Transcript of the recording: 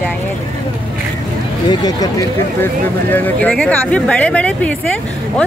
जाएंगे। एक एक के तीन तीन पीस भी मिल जाएंगे। ये देखें काफ़ी बड़े बड़े पीस हैं और।